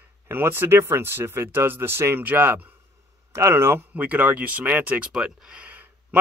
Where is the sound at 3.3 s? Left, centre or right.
Right.